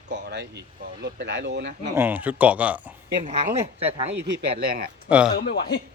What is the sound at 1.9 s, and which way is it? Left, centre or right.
Speech, centre.